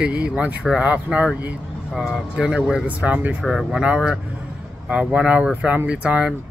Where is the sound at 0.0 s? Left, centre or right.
Centre.